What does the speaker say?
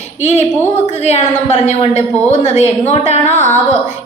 ഇനി പൂ വെക്കുകയാണെന്നും പറഞ്ഞുകൊണ്ട് പോകുന്നത് എങ്ങോട്ടാണോ ആവോ.